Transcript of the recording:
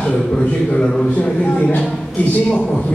Del proyecto de la Revolución Argentina, quisimos construir.